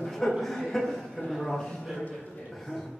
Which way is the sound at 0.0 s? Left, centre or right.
Centre.